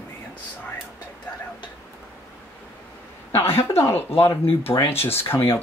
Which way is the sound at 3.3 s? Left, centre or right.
Left.